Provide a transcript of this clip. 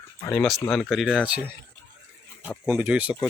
પાણીમાં સ્નાન કરી રહ્યા છે. આ કુંડ જોઈ શકો.